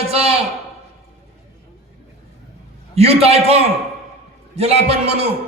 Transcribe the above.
Youth icon ज्याला आपण म्हणू.